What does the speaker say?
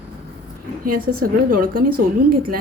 हे असं सगळं दोडकं मी सोलून घेतलं.